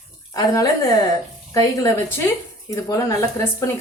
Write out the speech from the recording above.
அதனால் இந்த கைகளை வச்சு இது போல் நல்லா க்ரெஸ் பண்ணி.